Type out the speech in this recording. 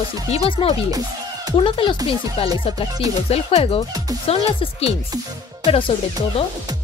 Dispositivos móviles. Uno de los principales atractivos del juego son las skins, pero sobre todo,